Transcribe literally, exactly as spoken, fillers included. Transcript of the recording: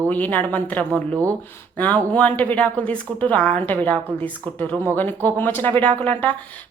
ఈ నడమంత్రముళ్ళు ఊ అంటే విడాకులు తీసుకుంటారు, ఆ అంటే విడాకులు తీసుకుంటారు. మొగనికి కోపం వచ్చిన విడాకులంట.